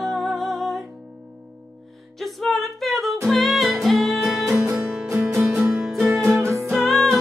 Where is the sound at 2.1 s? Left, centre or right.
Centre.